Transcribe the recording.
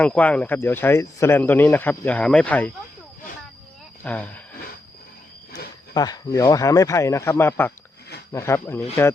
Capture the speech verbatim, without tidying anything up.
กว้างนะครับ เดี๋ยวใช้สแลนตัวนี้นะครับเดี๋ยวหาไม้ไผ่ ก็สูงประมาณนี้ อ่า ป่ะเดี๋ยวหาไม้ไผ่นะครับ มาปัก นะครับ อันนี้จะ